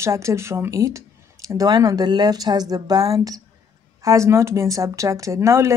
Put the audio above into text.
Subtracted from it, and the one on the left has the band has not been subtracted. Now